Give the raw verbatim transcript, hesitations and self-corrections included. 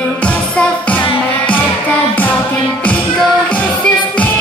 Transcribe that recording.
Was a farmer had a dog and Bingo was his name.